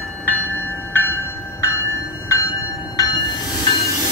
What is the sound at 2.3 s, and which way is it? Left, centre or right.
Train, left.